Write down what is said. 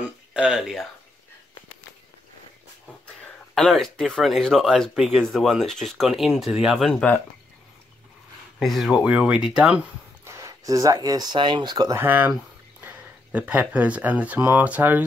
Earlier. I know it's different, it's not as big as the one that's just gone into the oven, but this is what we already done. It's exactly the same. It's got the ham, the peppers and the tomatoes.